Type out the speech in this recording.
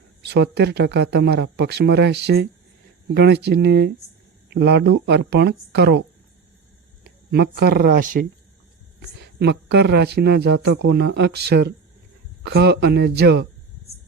70% તમારા પક્ષમાં રહેશે. ગણેશજીને લાડુ અર્પણ કરો. મકર રાશિ. મકર રાશિના જાતકોના અક્ષર ખ અને જ.